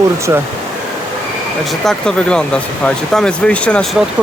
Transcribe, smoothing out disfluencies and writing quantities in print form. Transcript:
Kurczę. Także tak to wygląda, słuchajcie. Tam jest wyjście na środku.